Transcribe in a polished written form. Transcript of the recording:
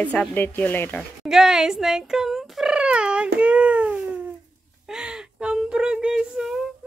Let's update you later. Guys, naikampra. Kampra, guys, oh.